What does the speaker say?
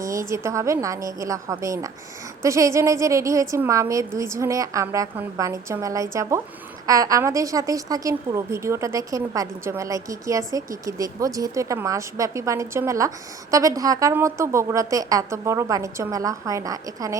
নিয়েই যেতে হবে, না নিয়ে গেলে হবেই না। তো সেই জন্য যে রেডি হয়েছি মা মেয়ে দুইজনে, আমরা এখন বাণিজ্য মেলায় যাব। আর আমাদের সাথে থাকেন, পুরো ভিডিওটা দেখেন, বাণিজ্য মেলায় কি কি আছে, কি কি দেখবো। যেহেতু এটা মাসব্যাপী বাণিজ্য মেলা, তবে ঢাকার মতো বগুড়াতে এত বড় বাণিজ্য মেলা হয় না। এখানে।